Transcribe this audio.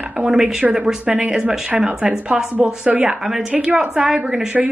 I want to make sure that we're spending as much time outside as possible. So yeah, I'm gonna take you outside. We're gonna show you